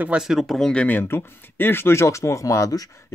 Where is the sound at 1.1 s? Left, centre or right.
Left.